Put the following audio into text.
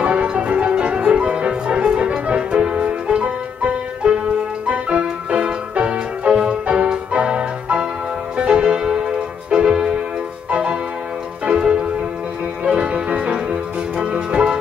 (no speech)